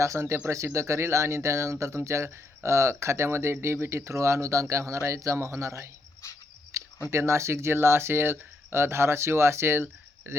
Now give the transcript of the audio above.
शासन ते प्रसिद्ध करील आणि त्यानंतर तुमच्या खात्यामध्ये DBT through अनुदान काय होणार आहे, जमा होणार आहे. मग ते नाशिक जिल्हा असेल, धाराशिव असेल.